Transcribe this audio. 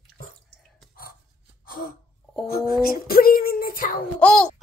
Oh. Put him in the towel. Oh.